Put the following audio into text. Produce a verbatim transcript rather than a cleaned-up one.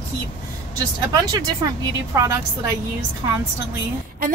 Keep just a bunch of different beauty products that I use constantly. And